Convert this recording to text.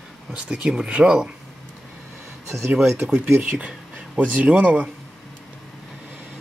Вот с таким вот жалом созревает такой перчик от зеленого.